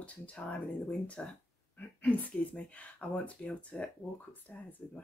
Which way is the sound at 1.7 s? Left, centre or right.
Left.